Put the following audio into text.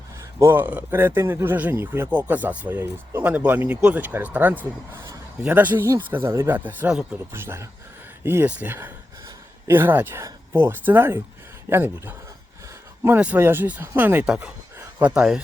Бо креативний дуже жених, у якого коза своя є. У мене була міні-козочка, ресторан свій був. Я даже їм сказав: "Ребята, сразу предупреждаю, если играть по сценарию, я не буду. У мене своя жизнь, у мене і так хватає".